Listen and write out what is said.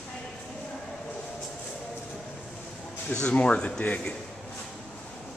This is more of the dig.